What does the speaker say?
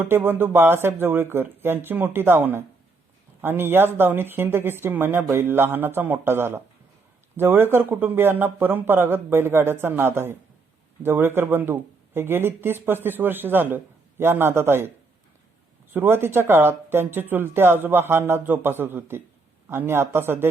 छोटे बंधू बाळासाहेब जवळेकर यांची मोठी दावण आहे आणि याच दावणीत हिंदकेसरी मन्या बैल लहानाचा मोठा झाला. जवळेकर कुटुंबियांना परंपरागत बैलगाड्याचा नाद आहे. जवळेकर बंधू हे गेली 30-35 वर्ष झालं या नादात आहेत. सुरुवातीच्या काळात त्यांचे चुलते आजोबा हा नाद जोपासत होते आणि आता सध्या.